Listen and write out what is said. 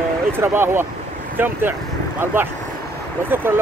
اشرب قهوة، استمتع مع البحر. وشكرا.